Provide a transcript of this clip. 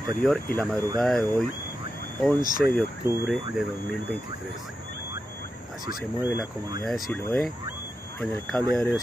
Anterior y la madrugada de hoy, 11 de octubre de 2023. Así se mueve la comunidad de Siloé en el cable aéreo.